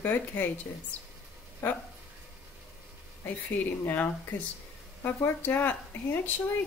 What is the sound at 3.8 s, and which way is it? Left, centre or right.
Speech, left.